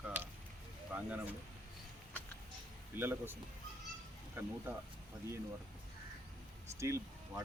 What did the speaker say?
ప్రాంగణంలో పిల్లల కోసం ఒక 115 వరకు స్టీల్ వాటర్.